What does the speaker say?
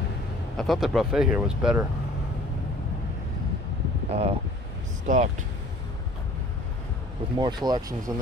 I thought the buffet here was better stocked with more selections than